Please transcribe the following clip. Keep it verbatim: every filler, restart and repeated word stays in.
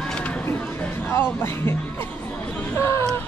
Oh my.